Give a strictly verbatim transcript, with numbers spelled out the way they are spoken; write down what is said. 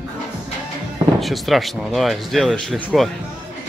Ничего страшного, давай, сделаешь легко.